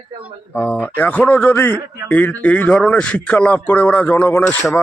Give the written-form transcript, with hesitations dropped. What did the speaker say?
এখনও যদি এই ধরনের শিক্ষা লাভ করে ওরা জনগণের সেবা।